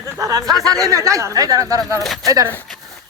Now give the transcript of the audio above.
Sir, sir, এই মেয়েটাই। এই দাঁড়ান, দাঁড়ান, দাঁড়ান, এই দাঁড়ান।